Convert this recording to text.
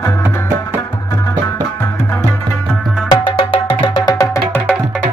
(no speech)